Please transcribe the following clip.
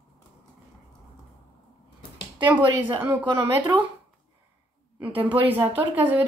Nu, cronometru, un temporizator, ca să vedem.